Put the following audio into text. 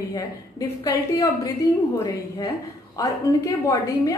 है, difficulty of breathing हो रही है और उनके बॉडी में।